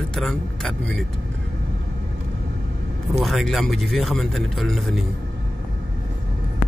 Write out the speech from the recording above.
34 minutes pour wax rek làmb ji fi nga xamante ne toll na fa nit ñi.